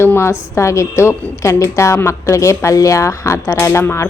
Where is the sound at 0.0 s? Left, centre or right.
Left.